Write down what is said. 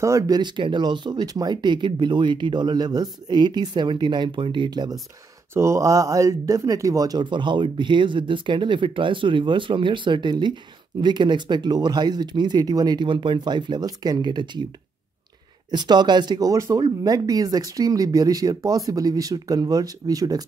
Third bearish candle also, which might take it below $80 levels, 80, 79.8 levels. So I'll definitely watch out for how it behaves with this candle. If it tries to reverse from here, certainly we can expect lower highs, which means 81, 81.5 levels can get achieved. Stochastic oversold. MACD is extremely bearish here. Possibly we should converge. We should expect